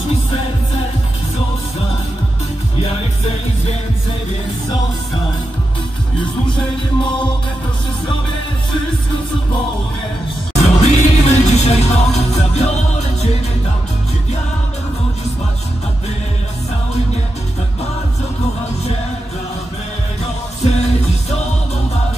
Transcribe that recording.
Mi serce, zostań. Ja nie chcę nic więcej, więc zostań. Już dłużej nie mogę, proszę zrobię wszystko, co powiesz. Zrobimy dzisiaj to, zabiorę ciebie tam, gdzie diabeł chodzi spać. A teraz całuj mnie, tak bardzo kocham cię, dlatego chcę dziś z tobą bawić.